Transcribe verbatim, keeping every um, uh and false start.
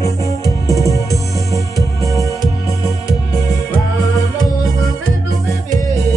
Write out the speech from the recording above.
Paloma que no me.